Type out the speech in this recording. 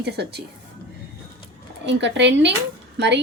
Inches వచ్చి. ఇంకా trending మరీ.